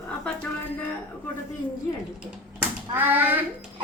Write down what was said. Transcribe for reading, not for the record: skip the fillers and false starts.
ആ പച്ചമുളകിന്റെ കൂട്ടത്തിൽ ഇഞ്ചിയുണ്ട്.